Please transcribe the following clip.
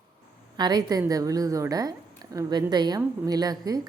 அரைத்த இந்த விழுதோட வெந்தயம், மிளகு,